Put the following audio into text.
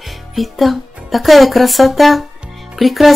Ведь там такая красота, прекрасная.